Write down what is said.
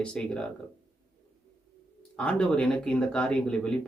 செய்கிறார்கள். ஆண்டவர் எனக்கு இந்த காரியங்களை.